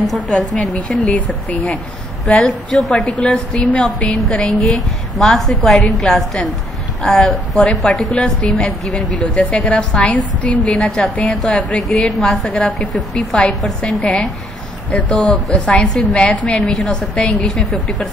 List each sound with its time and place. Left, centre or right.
0.1 s a woman's voice: centre
0.7 s speech: centre
2.2 s a woman's voice: centre
3.1 s a woman's voice: centre
10.6 s a woman's voice: centre
13.7 s a woman's voice: centre
15.5 s a woman's voice: centre